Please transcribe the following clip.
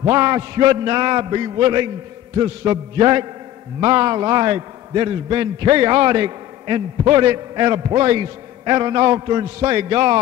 Why shouldn't I be willing to subject my life that has been chaotic and put it at a place, at an altar, and say, God,